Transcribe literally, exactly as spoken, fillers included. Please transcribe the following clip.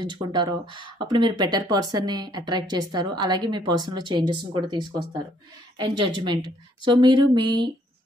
ఆలోచించుకుంటారో అప్పుడు మీరు బెటర్ పర్సన్ని అట్రాక్ట్ చేస్తారు. అలాగే మీ పర్సన్లో చేంజెస్ని కూడా తీసుకొస్తారు. And judgement. So మీరు మీ